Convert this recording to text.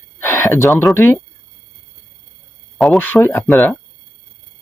যন্ত্রটি অবশ্যই আপনারা।